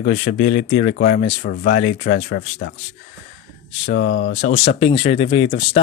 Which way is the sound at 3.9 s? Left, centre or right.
Left.